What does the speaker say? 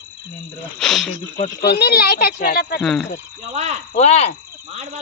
ನಿಂದ್ರು, ಡಬ್ಬಿ ಕೊಟ್ಟು. ಲೈಟ್ ಹಚ್ಚ. ವಾ.